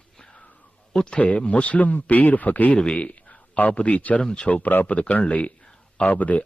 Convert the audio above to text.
اوتھے مسلم پیر فقیر وی آپ دی چرن چھوہ پراپت کرن لئی آپ دے۔